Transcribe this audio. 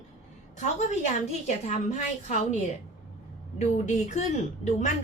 เขาก็พยายามที่จะทำให้เขาเนี่ย ดูดีขึ้นดูมั่น